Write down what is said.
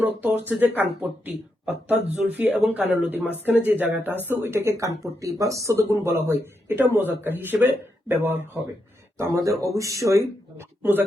অর্থ হচ্ছে যে কানপট্টি, অর্থাৎ জুলফি এবং কানের লতির মাঝখানে যে জায়গাটা আছে ওইটাকে কানপট্টি বা সদগুন বলা হয়। এটা মোজাক্কার হিসেবে ব্যবহার হবে। তো আমাদের অবশ্যই।